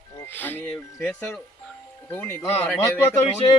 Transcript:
आणि भेसळ होऊ नये, दोन व्हरायटी एकत्र होऊ महत्वाचा विषय.